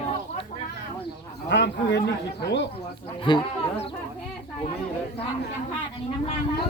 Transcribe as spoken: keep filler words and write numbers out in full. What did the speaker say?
ห้ามผู้เห็นนี่ขี้โผ จังพาดอันนี้น้ำลัง.